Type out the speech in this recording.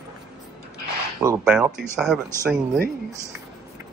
Little bounties. I haven't seen these.